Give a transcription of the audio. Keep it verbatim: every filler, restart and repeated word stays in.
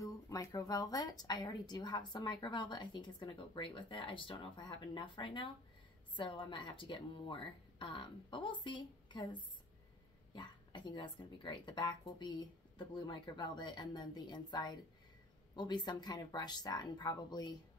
Microvelvet. I already do have some microvelvet. I think it's gonna go great with it. I just don't know if I have enough right now, so I might have to get more, um, but we'll see, because yeah, I think that's gonna be great. The back will be the blue microvelvet, and then the inside will be some kind of brushed satin, probably.